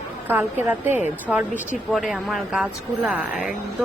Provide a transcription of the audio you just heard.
কালকে রাতে ঝড় বৃষ্টির পরে আমার গাছগুলা একদম।